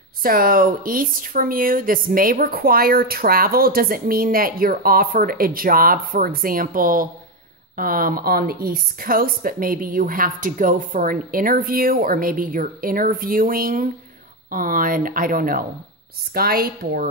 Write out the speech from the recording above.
So east from you, this may require travel. Doesn't mean that you're offered a job, for example, on the East Coast, but maybe you have to go for an interview, or maybe you're interviewing on, I don't know, Skype